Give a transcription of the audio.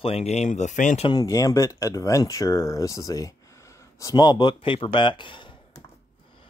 Playing game, The Phantom Gambit Adventure. This is a small book, paperback.